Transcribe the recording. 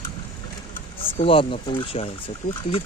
Складно виходить. Тут клітка.